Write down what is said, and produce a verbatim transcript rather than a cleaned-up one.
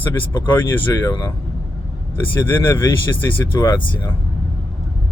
Sobie spokojnie żyją, no. To jest jedyne wyjście z tej sytuacji, no.